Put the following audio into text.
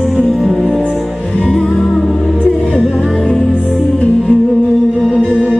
Now that I see you.